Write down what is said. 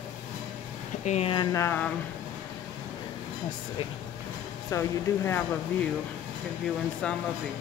And let's see. So you do have a view. You're viewing some of the